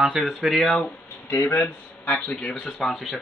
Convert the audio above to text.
Sponsor this video, David's actually gave us a sponsorship.